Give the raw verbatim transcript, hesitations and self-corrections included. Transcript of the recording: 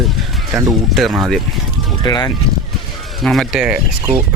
രണ്ട് ഊട്ടിടണം ആദ്യം. ഊട്ടിടാൻ നമ്മൾ മറ്റേ സ്ക്രൂ.